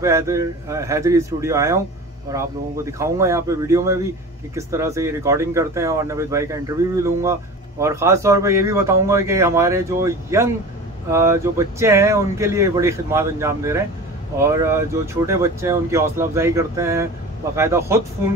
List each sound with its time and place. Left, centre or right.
0.0 s speech: centre